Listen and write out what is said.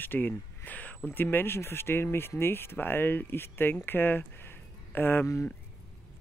Verstehen. Und die Menschen verstehen mich nicht, weil ich denke,